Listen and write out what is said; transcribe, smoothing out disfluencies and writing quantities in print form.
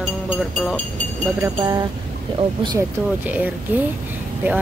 Beberapa PO bus yaitu CRG, PO.